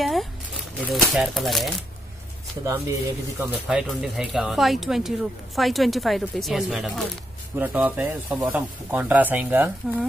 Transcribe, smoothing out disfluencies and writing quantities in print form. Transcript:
क्या है? ये दो चार कलर है। इसका दाम भी, रेट भी कम है, 525 का। 520 525 rupees. Yes madam. पूरा टॉप है, उसका बॉटम कॉन्ट्रास्ट आएगा।